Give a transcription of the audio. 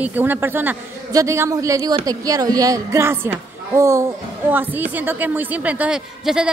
Y que una persona, yo digamos le digo te quiero y él, gracias. O así, siento que es muy simple. Entonces yo soy de